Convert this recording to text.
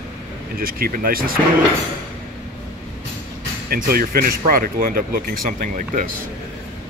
And just keep it nice and smooth until your finished product will end up looking something like this.